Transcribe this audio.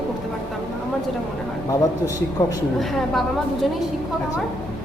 করতে পারতাম না, আমার যেটা মনে হয়। বাবা তো শিক্ষক শুনলাম। হ্যাঁ, বাবা মা দুজনেই শিক্ষক আমার।